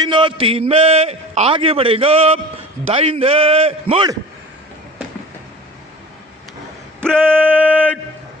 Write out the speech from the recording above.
3 और 3 में आगे बढ़ेगा, दाहिने मुड़। परेड।